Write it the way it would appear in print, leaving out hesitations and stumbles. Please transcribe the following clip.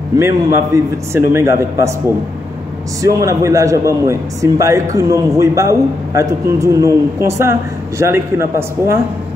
Men m ap viv Sendomeng avèk paspò m. Si yon moun ap voye lajan ban mwen, si m pa ekri non m voye ba ou, a tout m di w non w konsa, jan l ekri nan paspò a.